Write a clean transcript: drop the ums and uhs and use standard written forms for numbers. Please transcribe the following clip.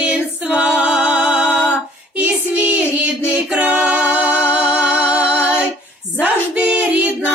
Дитинства і свій рідний край, завжди рідна.